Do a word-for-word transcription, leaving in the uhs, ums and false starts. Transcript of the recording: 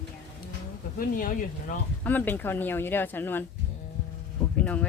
อืมก็คือเหนียวอยู่เนาะ เอามันเป็นข้าวเหนียวอยู่แล้วสำนวน อืม โอ้พี่น้องเอ้ย